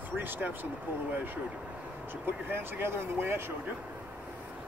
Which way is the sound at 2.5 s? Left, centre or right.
Right.